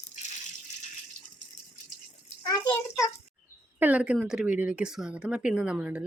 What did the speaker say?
എല്ലാവർക്കും ഇന്നത്തെ ഒരു വീഡിയോയിലേക്ക് സ്വാഗതം. അപ്പോൾ ഇന്ന് നമ്മളുണ്ടല്ലോ.